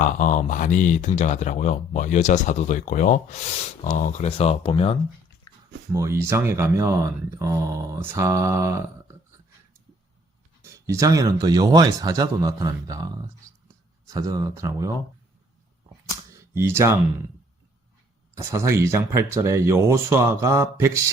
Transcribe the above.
많이 등장하더라고요. 뭐 여자 사도도 있고요. 그래서 보면 뭐 2장에 가면 2장에는 또 여호와의 사자도 나타납니다. 사자도 나타나고요. 2장 사사기 2장 8절에 여호수아가